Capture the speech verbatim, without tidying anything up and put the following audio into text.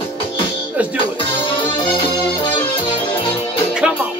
Let's do it. Come on.